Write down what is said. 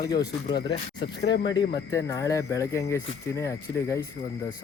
ಹೊಸಬ್ರು ಆದರೆ ಸಬ್ಸ್ಕ್ರೈಬ್ ಮಾಡಿ. ಮತ್ತೆ ನಾಳೆ ಬೆಳಗ್ಗೆ ಹಂಗೆ ಸಿಗ್ತೀನಿ. ಆ್ಯಕ್ಚುಲಿ ಗೈಸ್, ಒಂದು.